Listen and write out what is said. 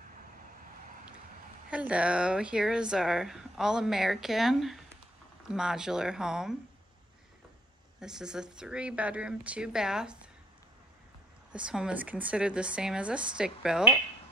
Hello, here is our all-American modular home. This is a 3-bedroom, 2-bath. This home is considered the same as a stick built.